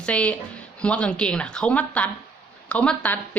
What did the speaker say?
ใส่หัวกางเกงน่ะ เขามาตัด